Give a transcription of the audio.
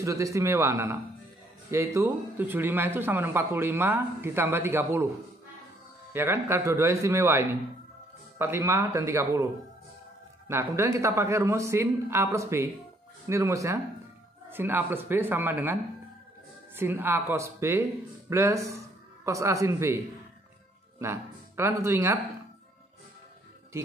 Sudut istimewa, anak-anak, yaitu 75 itu sama dengan 45 ditambah 30. Ya kan? Karena dua-duanya istimewa ini. 45 dan 30. Nah, kemudian kita pakai rumus sin A plus B. Ini rumusnya. Sin A plus B sama dengan sin A cos B plus cos A sin B. Nah, kalian tentu ingat di